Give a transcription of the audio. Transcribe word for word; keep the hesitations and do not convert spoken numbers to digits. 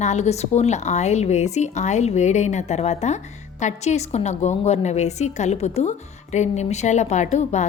నాలుగు స్పూన్ల ఆయిల్ వేసి, ఆయిల్ వేడైన తర్వాత కట్ చేసుకున్న గోంగూరను వేసి కలుపుతూ రెండు నిమిషాల పాటు బాగా.